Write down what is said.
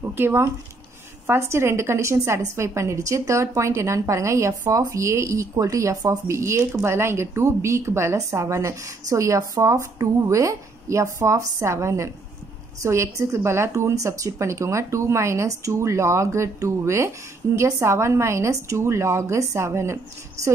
ஓகேவா? ஃபர்ஸ்ட் ரெண்டு condition satisfy பண்ணிடுச்சு. தேர்ட் பாயிண்ட் என்னன்னு பாருங்க. F of a equal to f of b. ஏக்கு பதிலாக இங்கே 2, பிக்கு பதிலாக 7. So f of 2, f of 7. So எக்ஸுக்கு பதிலாக 2ன்னு சப்ஸ்டியூட் பண்ணிக்கோங்க. 2 minus 2 log 2, இங்கே 7 minus 2 log 7. So.